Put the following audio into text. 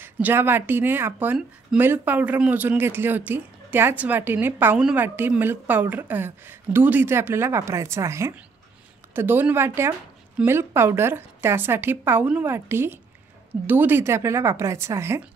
ज्या वाटीने आपण milk powder मोजून घेतली होती त्याच वाटीने पाऊण वाटी मिल्क पावडर दूध इथे आपल्याला वापरायचं आहे. तर 2 वाट्या मिल्क पावडर, त्यासाठी पाऊण वाटी दूध इथे आपल्याला वापरायचं आहे.